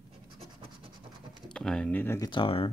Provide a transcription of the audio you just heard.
I need a guitar.